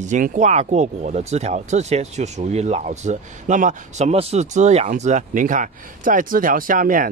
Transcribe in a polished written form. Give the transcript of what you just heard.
已经挂过果的枝条，这些就属于老枝。那么什么是遮阳枝？您看，在枝条下面。